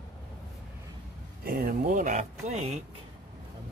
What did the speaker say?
And what I think